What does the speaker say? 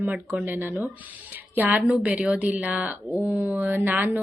ಮಾಡಿಕೊಂಡೆ ನಾನು. ಯಾರನ್ನೂ ಬೆರೆಯೋದಿಲ್ಲ ನಾನು.